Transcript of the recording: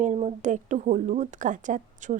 এর মধ্যে একটু হলুদ, কাঁচা।